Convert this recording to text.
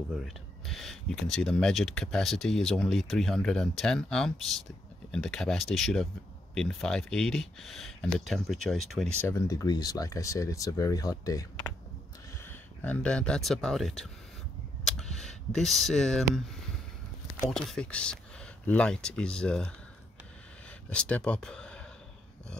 Over it. You can see the measured capacity is only 310 amps, and the capacity should have been 580, and the temperature is 27 degrees. Like I said, it's a very hot day. And that's about it. This Autophix light is a step up.